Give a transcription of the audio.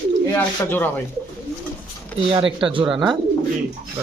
এই আরেকটা জোড়া ভাই। এই আর একটা জোড়া না? জি।